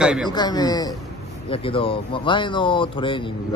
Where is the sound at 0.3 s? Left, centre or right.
Centre.